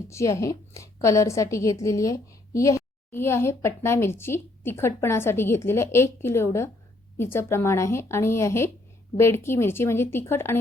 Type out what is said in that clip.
मिरची आहे, कलरसाठी घेतलेली आहे. ही आहे पटना मिरची, तिखटपणासाठी घेतलेली आहे. 1 किलो एवढं हिचं प्रमाण आहे. आणि ही आहे बेडकी मिरची, म्हणजे तिखट आणि.